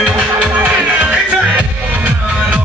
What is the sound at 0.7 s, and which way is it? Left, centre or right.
Music, centre.